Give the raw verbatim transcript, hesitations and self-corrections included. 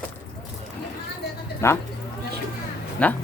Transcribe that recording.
Na? Na?